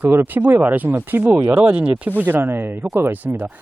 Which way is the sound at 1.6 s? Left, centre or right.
Right.